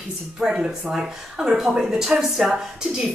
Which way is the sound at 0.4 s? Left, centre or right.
Centre.